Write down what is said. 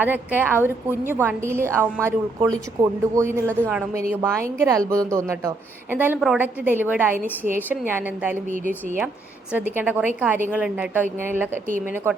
അതൊക്കെ ആ ഒരു കുഞ്ഞു വണ്ടിയിൽ അവന്മാർ ഉൾക്കൊള്ളിച്ച് കൊണ്ടുപോയി എന്നുള്ളത് കാണുമ്പോൾ എനിക്ക് ഭയങ്കര അത്ഭുതം തോന്നും കേട്ടോ. എന്തായാലും പ്രോഡക്റ്റ് ഡെലിവേർഡ് ആയതിന് ശേഷം ഞാൻ എന്തായാലും വീഡിയോ ചെയ്യാം. ശ്രദ്ധിക്കേണ്ട കുറേ കാര്യങ്ങളുണ്ട് കേട്ടോ ഇങ്ങനെയുള്ള ടീമിന്.